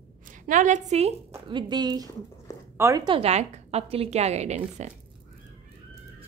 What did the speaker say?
Now let's see with the oracle deck आपके लिए क्या गाइडेंस है।